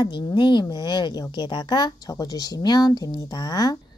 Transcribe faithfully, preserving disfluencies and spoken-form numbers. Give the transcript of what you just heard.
닉네임을 여기에다가 적어주시면 됩니다.